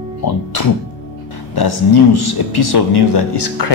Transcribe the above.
Untrue. That's news, a piece of news that is